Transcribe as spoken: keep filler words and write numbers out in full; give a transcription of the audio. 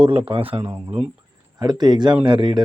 ஃபோரில் பாஸ் ஆனவங்களும் அடுத்து examiner reader.